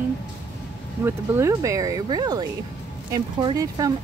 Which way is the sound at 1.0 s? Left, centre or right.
Centre.